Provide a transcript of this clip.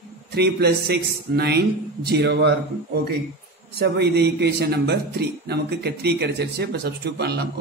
3 + 6 9 0வாக இருக்கும். Okay, so அப்போ இது ஈக்குவேஷன் நம்பர் 3. நமக்கு 3 கிடைச்சிருச்சு. இப்போ சப்ஸ்டியூட் பண்ணலாம்.